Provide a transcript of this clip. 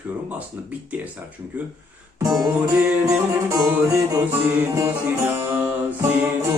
Aslında bitti eser çünkü. Do, re, re, mi, re, mi, do, re, do, si, do, si, la, si, do.